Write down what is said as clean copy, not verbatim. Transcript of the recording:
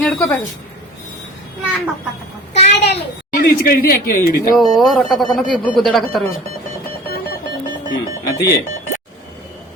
ಹಿಡ್ಕೋಬೇಕು. ಇದು ಈಚೆ ಕಡೆ ಹಿಡಿ, ಯಾಕೆ ಹಿಡಿತ? ಓ, ರೊಕ್ಕ ತಕೊಳಕು ಇಬ್ರು ಗುದ್ದಾಡಕತ್ತಾರ ಇವ್ರು. ಅತ್ತಿಗೆ.